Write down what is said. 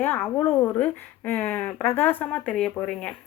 அவ்வளோ ஒரு பிரகாசமாக தெரிய போகிறீங்க.